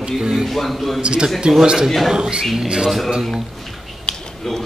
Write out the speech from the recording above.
Y en cuanto ¿Sí está activo este? Sí, está activo.